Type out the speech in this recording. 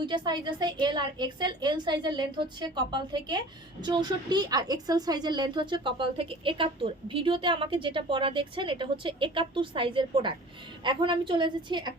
দুইটা সাইজ আছে, এল আর এক্সেল। এল সাইজের লেন্থ হচ্ছে কপাল থেকে 64 আর এক্সেল সাইজের লেন্থ হচ্ছে কপাল থেকে 71। ভিডিওতে আমাকে যেটা পরা দেখছেন এটা হচ্ছে 71 সাইজের প্রোডাক্ট। এখন আমি চলে যাচ্ছি।